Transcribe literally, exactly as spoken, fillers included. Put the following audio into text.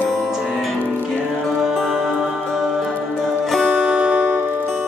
向前行。